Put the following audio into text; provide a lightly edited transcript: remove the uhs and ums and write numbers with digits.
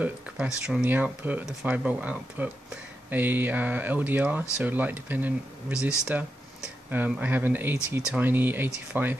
Capacitor on the output, the 5 volt output, a LDR, so light dependent resistor. I have an ATtiny 85